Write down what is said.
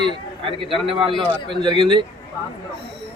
ఆయనకి ఘన నివాళులు అర్పించడం జరిగింది.